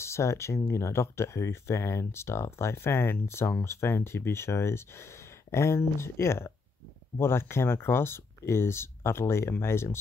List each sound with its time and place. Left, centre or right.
0.0 s speech: left